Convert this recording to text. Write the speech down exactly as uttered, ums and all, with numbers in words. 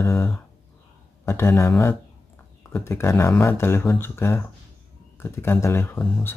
Pada nama, ketika nama, telepon juga ketikkan telepon.